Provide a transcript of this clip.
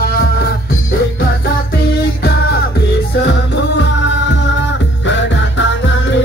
Ikhlas hati kami semua kedatangan.